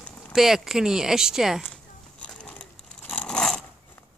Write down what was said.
Pěkný, ještě.